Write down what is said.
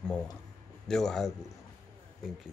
もう、では早く元気。